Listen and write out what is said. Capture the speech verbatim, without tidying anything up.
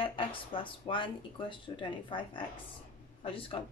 X plus one equals to twenty-five x. I just got.